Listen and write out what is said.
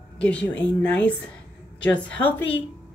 Gives you a nice, just healthy,